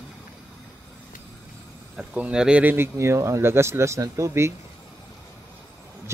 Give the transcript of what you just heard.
At kung naririnig niyo ang lagaslas ng tubig,